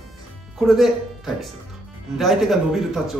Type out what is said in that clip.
これで待機すると。で、相手が伸びるタッチを。